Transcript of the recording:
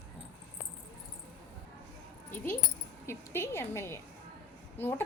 ఇది 50 ml. 100.